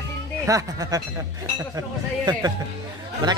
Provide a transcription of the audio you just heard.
Gusto ko sa iyo eh.